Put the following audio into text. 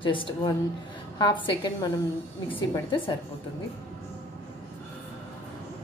Just 1/2 second మనం mixie పడితే సరిపోతుంది.